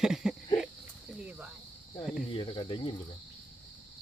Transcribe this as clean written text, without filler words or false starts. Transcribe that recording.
อีหลีบ่ อีหลีแล้วก็ได้ยินอยู่ไหม